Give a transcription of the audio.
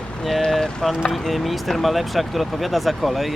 Pan minister Malepszak, który odpowiada za kolej.